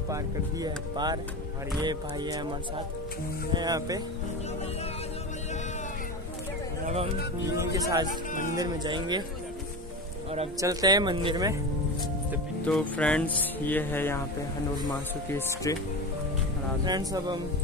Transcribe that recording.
पार कर दिया है पार। और ये भाई है हमारे साथ है यहाँ पे। अब हम इन्हीं के साथ मंदिर में जाएंगे और अब चलते हैं मंदिर में। तो फ्रेंड्स ये है यहाँ पे हनूल महासू की हिस्ट्री। और फ्रेंड्स अब हम